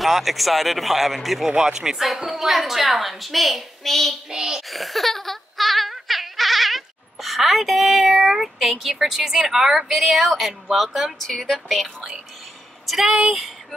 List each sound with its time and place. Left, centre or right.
0.0 s a woman's voice: centre
1.5 s a woman's voice: centre
4.3 s a woman's voice: centre
4.6 s a sound: centre
8.9 s a woman's voice: centre
11.1 s a woman's voice: centre